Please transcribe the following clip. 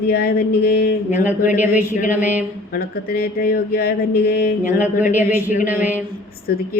യോഗ്യയായ കന്യകേ, ഞങ്ങൾക്ക് വേണ്ടി അപേക്ഷിക്കണമേ. വണക്കത്തിനേറ്റ യോഗ്യയായ കന്യകേ, ഞങ്ങൾക്ക് വേണ്ടി അപേക്ഷിക്കണമേ. സ്തുതിക്ക്.